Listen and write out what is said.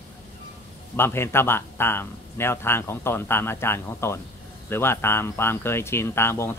บำเพ็ญตบะตามแนวทางของตนตามอาจารย์ของตน หรือว่าตามความเคยชินตามวง